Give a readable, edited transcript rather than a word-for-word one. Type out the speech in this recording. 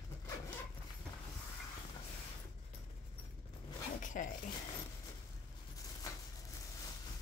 Okay.